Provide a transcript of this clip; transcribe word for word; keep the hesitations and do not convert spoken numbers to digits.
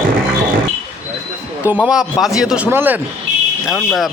তো মামা বাজিয়ে তো শোনালেন, এখন।